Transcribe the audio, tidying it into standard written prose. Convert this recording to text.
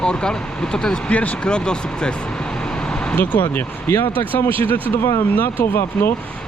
Orkal, bo to jest pierwszy krok do sukcesu. Dokładnie. Ja tak samo się zdecydowałem na to wapno.